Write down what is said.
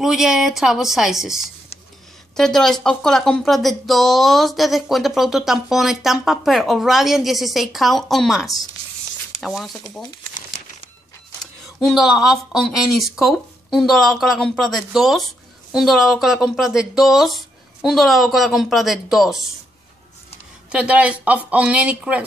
Incluye travel sizes. $3 off con la compra de 2 de descuento productos tampones Tampa Pearl o Radiant 16 count o más. Está bueno ese cupón. $1 off on any scope. $1 con la compra de 2. $1 con la compra de 2. $1 con la compra de 2. $3 off on any crepe.